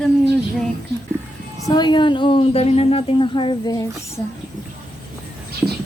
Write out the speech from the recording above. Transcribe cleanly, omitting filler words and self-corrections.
The music. So, yun, oh, dami na natin na-harvest.